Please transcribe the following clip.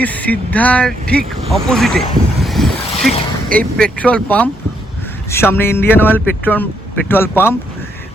সিদ্ধার ঠিক অপোজিটে ঠিক এই পেট্রোল পাম্প, সামনে Indian oil petrol pump.